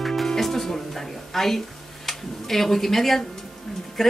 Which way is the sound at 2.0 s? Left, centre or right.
Centre.